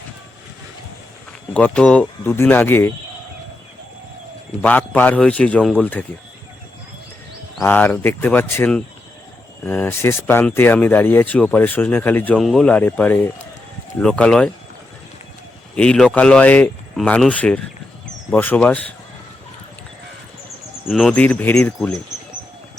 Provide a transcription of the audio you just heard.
গত দুদিন আগে বাঘ পার হয়েছে এই জঙ্গল থেকে। আর দেখতে পাচ্ছেন শেষ প্রান্তে আমি দাঁড়িয়ে আছি, ওপারে সজনেখালির জঙ্গল আর এপারে লোকালয়। এই লোকালয়ে মানুষের বসবাস নদীর ভেড়ির কূলে।